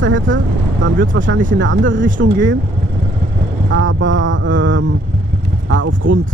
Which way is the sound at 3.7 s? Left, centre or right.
Right.